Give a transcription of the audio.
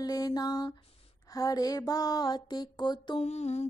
हर बात को तुम।